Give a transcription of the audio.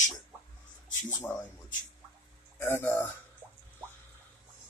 Excuse my language. And,